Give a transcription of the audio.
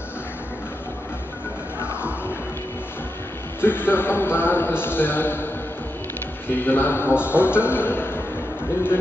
Züchter von Dahn ist Herr Kegelein aus Holten. In den